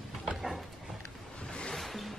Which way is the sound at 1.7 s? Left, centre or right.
Centre.